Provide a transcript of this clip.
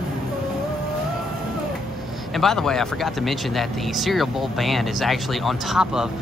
And by the way, I forgot to mention that the Cereal Bowl Band is actually on top of